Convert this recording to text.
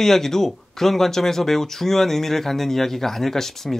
이야기도 그런 관점에서 매우 중요한 의미를 갖는 이야기가 아닐까 싶습니다.